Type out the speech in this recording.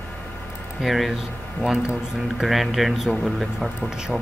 Here is 1000 gradients overlay for Photoshop.